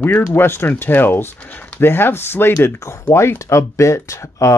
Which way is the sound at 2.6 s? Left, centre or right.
Left.